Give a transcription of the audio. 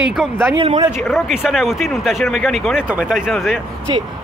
Y con Daniel Monachi, Roque y San Agustín, un taller mecánico en esto, me está diciendo el señor. Sí.